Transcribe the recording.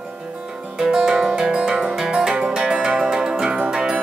(no speech)